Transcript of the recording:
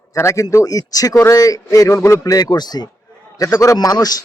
যারা কিন্তু ইচ্ছে করে এই রোলগুলো প্লে করছে, যাতে করে মানুষ।